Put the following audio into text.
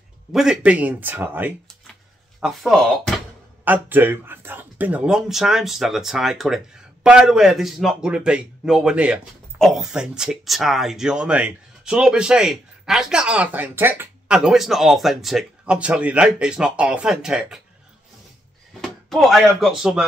With it being Thai, I thought I'd do, I've been a long time since I had a Thai curry. By the way, this is not going to be nowhere near authentic Thai, do you know what I mean? So don't be saying, that's not authentic. I know it's not authentic. I'm telling you now, it's not authentic. But I have got some